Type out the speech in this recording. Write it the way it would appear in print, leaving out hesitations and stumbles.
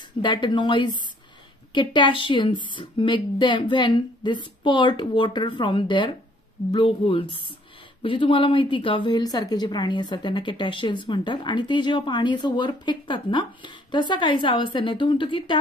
That noise cetaceans make them when they spurt water from their blowholes. म्हणजे तुम्हाला माहिती का, व्हेल सारखे जे प्राणी असतात त्यांना केटॅशियन्स म्हणतात आणि ते जेव्हा पाणी असं वर फेकतात ना, तसा काहीच आवाज त्यांना येतो. म्हणतो की त्या.